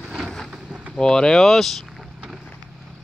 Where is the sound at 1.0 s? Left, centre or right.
Centre.